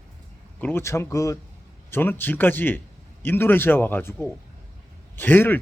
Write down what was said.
그리고 참 저는 지금까지 인도네시아 와가지고 개를